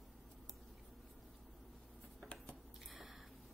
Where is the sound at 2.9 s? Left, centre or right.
Centre.